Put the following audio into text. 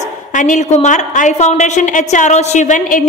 Anilkumar, eye foundation HRO Shivan.